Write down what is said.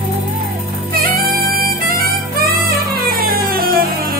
(no speech)